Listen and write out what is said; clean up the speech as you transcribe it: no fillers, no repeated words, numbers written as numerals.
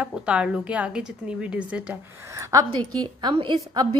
आप उतार लोगे आगे जितनी भी डिजिट है। अब देखिए हम इस अभी।